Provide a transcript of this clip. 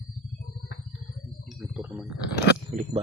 Motor naman. Balik ba?